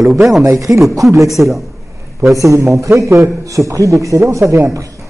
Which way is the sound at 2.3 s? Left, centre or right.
Right.